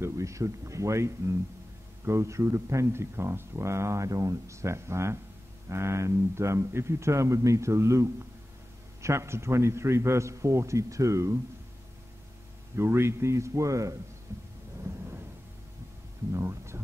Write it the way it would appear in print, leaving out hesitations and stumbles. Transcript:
That we should wait and go through to Pentecost. Well, I don't accept that. And if you turn with me to Luke chapter 23, verse 42, you'll read these words.